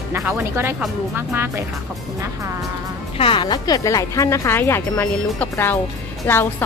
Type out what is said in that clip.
นะคะ วันนี้ก็ได้ความรู้มากๆเลยค่ะ ขอบคุณนะคะ ค่ะ แล้วเกิดหลาย ๆ ท่านนะคะ อยากจะมาเรียนรู้กับเรา เรา